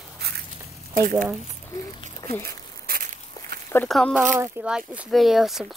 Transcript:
Hey guys. Okay. Put a comment below if you like this video,